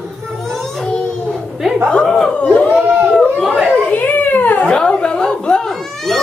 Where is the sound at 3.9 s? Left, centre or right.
Left.